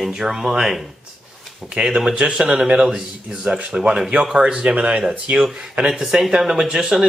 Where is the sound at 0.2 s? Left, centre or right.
Centre.